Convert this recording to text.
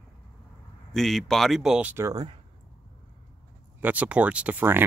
The body bolster that supports the frame.